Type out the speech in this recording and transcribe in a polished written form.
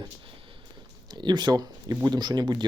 І все. І будемо що-нибудь делать.